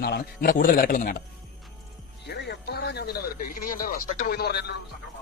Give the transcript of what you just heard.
ആളാണ്. നിങ്ങളുടെ കൂടുതൽ വിരട്ടലൊന്നും വേണ്ട. എടാ, എപ്പോഴാണ് ഞാൻ പിന്നെ വരട്ടെ? എനിക്ക് നീ എന്റെ റെസ്പെക്ട് പോയിന്ന് പറഞ്ഞിട്ടുള്ള സങ്കടം.